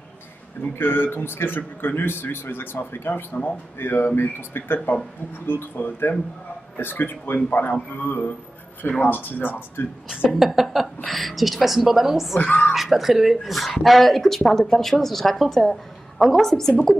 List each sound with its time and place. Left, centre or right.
0.6 s a man's voice: left
10.3 s a woman's voice: centre
12.4 s speech: left
12.7 s a woman's voice: centre